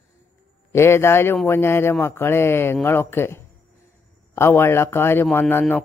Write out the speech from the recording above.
ഏതായാലും പൊന്നാര മക്കളെ, നിങ്ങളൊക്കെ ആ വള്ളക്കാർ വന്നെന്നൊക്കെ.